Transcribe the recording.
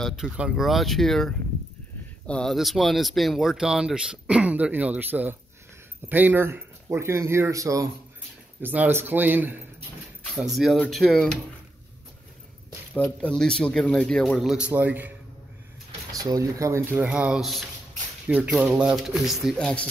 Two-car garage here. This one is being worked on. There's a painter working in here, so it's not as clean as the other two, but at least you'll get an idea what it looks like. So you come into the house. Here to our left is the access.